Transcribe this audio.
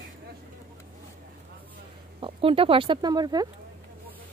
কোনটা WhatsApp number ভাইয়া?